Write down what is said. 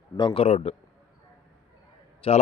డొంక రోడ్డు. చాలా.